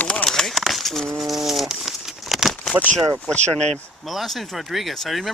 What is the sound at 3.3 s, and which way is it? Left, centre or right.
Speech, left.